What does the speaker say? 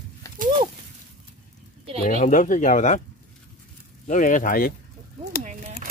Mẹ không đốt xích ra bà Tám. Đốt ra cái xài vậy?